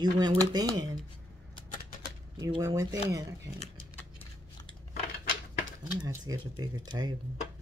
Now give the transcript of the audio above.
You went within. You went within. I can't. I'm gonna have to get a bigger table.